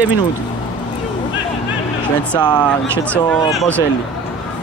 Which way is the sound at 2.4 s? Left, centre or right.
Centre.